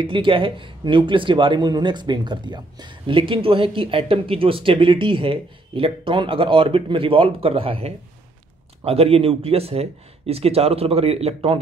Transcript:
क्या है, न्यूक्लियस के बारे में उन्होंने एक्सप्लेन कर दिया। लेकिन जो है कि एटम की जो स्टेबिलिटी है, इलेक्ट्रॉन अगर ऑर्बिट में रिवॉल्व कर रहा है, अगर ये न्यूक्लियस है, इसके चारों तरफ अगर इलेक्ट्रॉन।